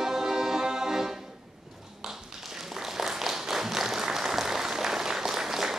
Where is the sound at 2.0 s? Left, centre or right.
Centre.